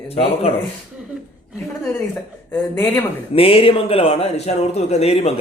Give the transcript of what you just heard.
ചാവക്കാടോ? ഇവിടെ നേര്യമംഗലം. നേര്യമംഗലമാണ്. നിഷാൻ ഓർത്ത് വെക്കുക, നേര്യമംഗലം.